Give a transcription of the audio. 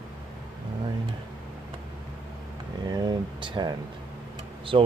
9 and 10. So